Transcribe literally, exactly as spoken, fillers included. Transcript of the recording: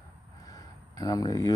And I'm gonna use